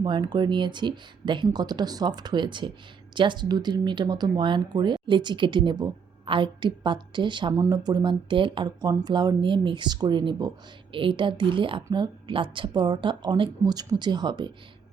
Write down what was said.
ময়ান করে নিয়েছি। দেখেন কতটা সফট হয়েছে। জাস্ট 2-3 মিনিটের মতো ময়ান করে লেচি কেটে নেব। আরেকটি পাত্রে সামান্য পরিমাণ তেল আর কর্নফ্লাওয়ার নিয়ে মিক্স করে নেব। এইটা দিলে আপনার লাচ্ছা পরোটা অনেক মুচমুচে হবে।